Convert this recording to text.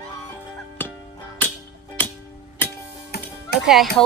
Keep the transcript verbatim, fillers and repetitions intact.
Okay, hold.